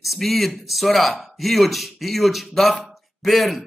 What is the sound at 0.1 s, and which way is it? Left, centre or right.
A man's voice, centre.